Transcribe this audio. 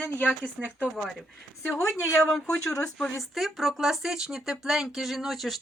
Якісних товарів. Сьогодні я вам хочу розповісти про класичні тепленькі жіночі.